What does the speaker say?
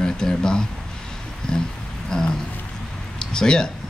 Right there, Bob. And so yeah.